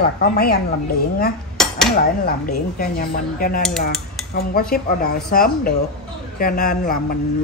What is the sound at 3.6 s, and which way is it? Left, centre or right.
Speech, centre.